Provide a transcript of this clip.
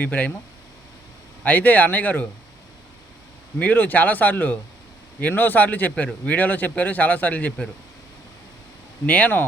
అభిప్రాయము. అయితే అన్నయ్య గారు, మీరు చాలాసార్లు ఎన్నోసార్లు చెప్పారు, వీడియోలో చెప్పారు, చాలాసార్లు చెప్పారు. నేను.